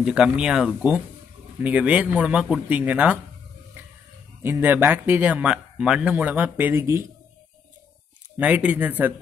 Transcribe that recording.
கொஞ்சம் கம்மியாக இருக்கும். நீங்கள் வேர் மூலமாக கொடுத்தீங்கன்னா இந்த பாக்டீரியா மண் மூலமாக பெருகி நைட்ரஜன் சத்து.